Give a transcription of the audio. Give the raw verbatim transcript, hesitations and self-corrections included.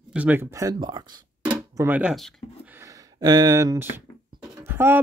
is make a pen box for my desk. And probably